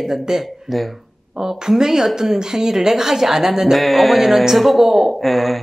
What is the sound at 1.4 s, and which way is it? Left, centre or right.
A woman's voice, centre.